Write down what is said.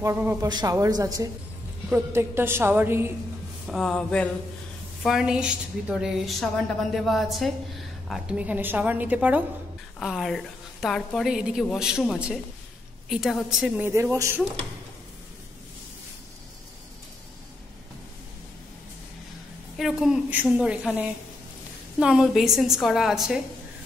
পরপর পরপর শাওয়ার্স আছে, প্রত্যেকটা শাওয়ারই ওয়েল ফার্নিশড, ভিতরে সাবান টাবান দেওয়া আছে, আর তুমি এখানে শাওয়ার নিতে পারো। আর তারপরে এদিকে ওয়াশরুম আছে, এটা হচ্ছে মেয়েদের ওয়াশরুম। এরকম সুন্দর এখানে নর্মাল বেসিনস করা আছে।